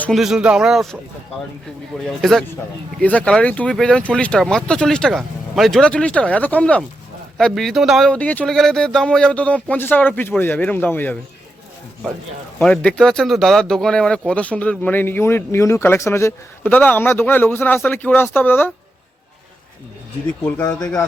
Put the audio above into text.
সুন্দর সুন্দর আমরা কালারিং তুবড়ি পড়ে যাবে 40 টাকা। এসব কালারিং তুমি পেয়ে যাবেন 40 টাকা, মাত্র 40 টাকা, মানে জোড়া 40 টাকা, এত কম দাম। হ্যাঁ, রীতিমতো আমাদের ওদিকে চলে গেলে তো দাম হয়ে যাবে তো তোমার 50 টাকারও পিস পড়ে যাবে, এরকম দাম হয়ে যাবে। মানে দেখতে পাচ্ছেন তো দাদার দোকানে মানে কত সুন্দর মানে unique new new collection আছে। তো দাদা, আমরা দোকানে লোকেশনে আসতে হলে কী করে আসতে হবে দাদা? যদি কলকাতা থেকে।